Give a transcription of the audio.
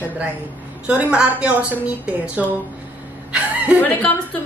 Dry. Sorry, maarte ako sa meat eh. So, When it comes to